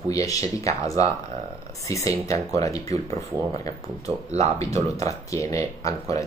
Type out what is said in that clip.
Cui esce di casa si sente ancora di più il profumo, perché appunto l'abito lo trattiene ancora.